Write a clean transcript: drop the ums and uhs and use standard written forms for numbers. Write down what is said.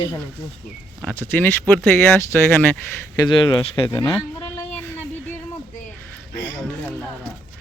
আচ্ছা, চিনিশপুর থেকে আসছো এখানে খেজুরের রস খাইতে না? ভিডিওর মধ্যে।